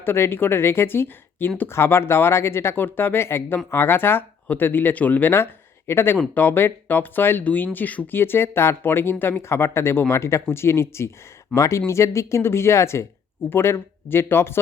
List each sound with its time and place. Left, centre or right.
0.0 s speech: left